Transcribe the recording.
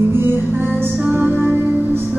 Has eyes.